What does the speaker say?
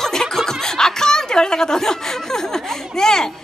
ね、ここあかんって言われたかと思った。ねえ。